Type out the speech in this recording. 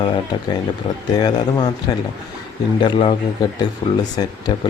അതാട്ടൊക്കെ അതിന്റെ പ്രത്യേകത. അത് മാത്രമല്ല, ഇന്റർലോക്കൊക്കെ ഇട്ട് ഫുള്ള് സെറ്റപ്പ്.